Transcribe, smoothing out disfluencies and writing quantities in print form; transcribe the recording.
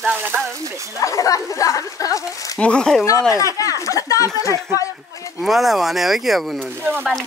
मलाई भने हो कि अब उनीहरूले।